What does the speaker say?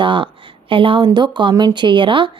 ఎలా ఉందో కామెంట్ చేయరా.